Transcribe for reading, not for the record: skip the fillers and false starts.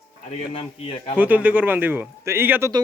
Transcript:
আর এর নাম কি? ফুতুল দিয়ে কোরবান দিব। তো ইগা তো।